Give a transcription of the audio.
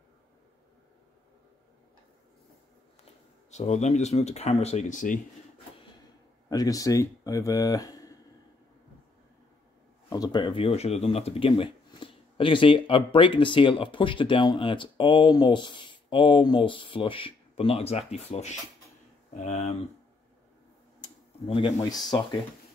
So let me just move the camera so you can see. As you can see, I've that was a better view. I should have done that to begin with. As you can see, I'm breaking the seal. I've pushed it down and it's almost flush, but not exactly flush. I'm going to get my socket.